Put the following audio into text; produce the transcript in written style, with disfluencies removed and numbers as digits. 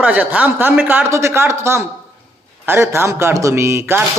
राजा, थांब थांब, मी काढतो ते काढतो, थांब. अरे थांब, काढतो मी, काढतो.